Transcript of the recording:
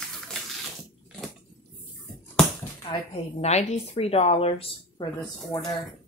I paid $93 for this order.